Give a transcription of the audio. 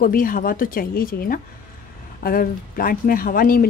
को भी हवा तो चाहिए ही चाहिए ना। अगर प्लांट में हवा नहीं मिले।